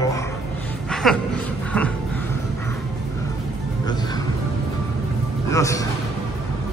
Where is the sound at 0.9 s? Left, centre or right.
Centre.